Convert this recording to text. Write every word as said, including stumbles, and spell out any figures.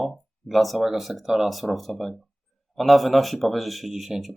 dla całego sektora surowcowego. Ona wynosi powyżej sześćdziesięciu.